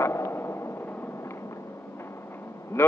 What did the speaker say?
No.